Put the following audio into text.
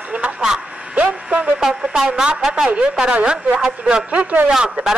切りました。現時点でトップタイムは酒井龍太郎48秒994、素晴ら